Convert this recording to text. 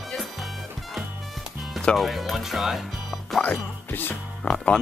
So one try. On